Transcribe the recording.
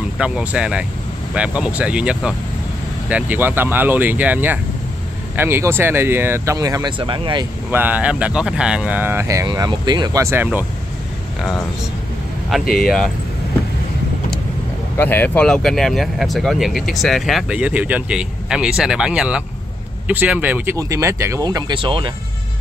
Trong con xe này và em có một xe duy nhất thôi. Thì anh chị quan tâm alo liền cho em nhé. Em nghĩ con xe này trong ngày hôm nay sẽ bán ngay và em đã có khách hàng hẹn một tiếng nữa qua xem rồi. Anh chị có thể follow kênh em nhé, em sẽ có những cái chiếc xe khác để giới thiệu cho anh chị. Em nghĩ xe này bán nhanh lắm. Chút xíu em về một chiếc Ultimate chạy có 400 cây số nữa.